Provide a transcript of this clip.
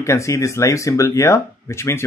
You can see this live symbol here, which means you